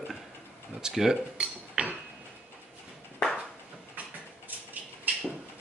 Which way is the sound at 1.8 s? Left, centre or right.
Right.